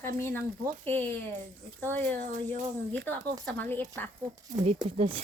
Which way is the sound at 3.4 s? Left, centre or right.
Centre.